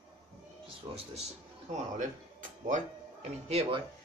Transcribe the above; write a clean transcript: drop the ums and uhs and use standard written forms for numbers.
Just watch this. Come on, Olive. Boy, come here, boy.